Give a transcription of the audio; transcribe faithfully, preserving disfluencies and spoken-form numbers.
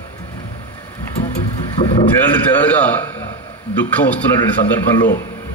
తెరలు తెరలుగా దుఃఖం వస్తున్నటువంటి సందర్భంలో.